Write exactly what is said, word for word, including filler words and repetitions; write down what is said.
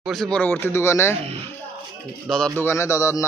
পড়ছি পরবর্তী দোকানে, দাদার দোকানে। দাদার নাম।